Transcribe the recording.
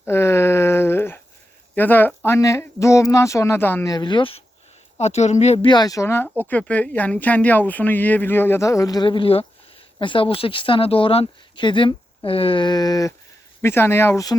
Ya da anne doğumdan sonra da anlayabiliyor. Atıyorum bir ay sonra o köpeği, yani kendi yavrusunu yiyebiliyor ya da öldürebiliyor. Mesela bu 8 tane doğuran kedim bir tane yavrusunu